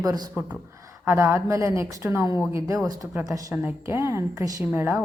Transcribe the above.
ಬರೆಸ್ಬಿಟ್ರು. ಅದಾದಮೇಲೆ ನೆಕ್ಸ್ಟು ನಾವು ಹೋಗಿದ್ದೆ ವಸ್ತು ಪ್ರದರ್ಶನಕ್ಕೆ ಆ್ಯಂಡ್ ಕೃಷಿ ಮೇಳ.